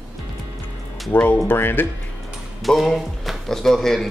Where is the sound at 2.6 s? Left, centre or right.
Centre.